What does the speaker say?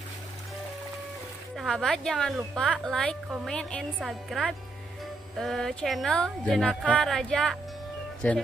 Sahabat, jangan lupa like, comment, and subscribe channel Jenaka Raja. Channel.